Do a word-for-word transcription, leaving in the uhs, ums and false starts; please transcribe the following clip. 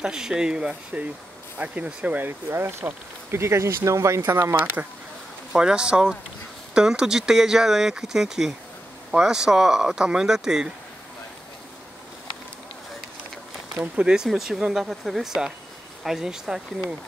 Tá cheio lá, cheio. Aqui no Seu Érico. Olha só. Por que que a gente não vai entrar na mata? Olha só o tanto de teia de aranha que tem aqui. Olha só o tamanho da telha. Então por esse motivo não dá pra atravessar. A gente tá aqui no